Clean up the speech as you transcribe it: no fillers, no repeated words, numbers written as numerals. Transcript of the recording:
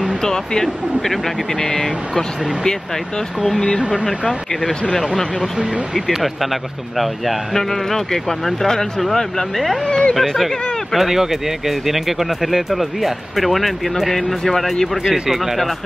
Todo a 100, pero en plan que tiene cosas de limpieza y todo, es como un mini supermercado que debe ser de algún amigo suyo y tiene... No están acostumbrados ya. No, no, no, no, que cuando ha entrado le han saludado en plan de ¡ey! No sé qué! No digo que tienen que conocerle de todos los días. Pero bueno, entiendo que nos llevará allí porque conoce a la